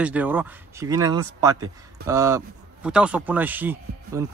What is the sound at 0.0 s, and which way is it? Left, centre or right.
A man's voice, centre.